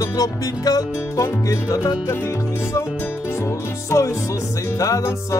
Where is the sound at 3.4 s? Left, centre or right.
Left.